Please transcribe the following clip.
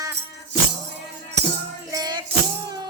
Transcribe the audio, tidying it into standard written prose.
કોયલ બોલે.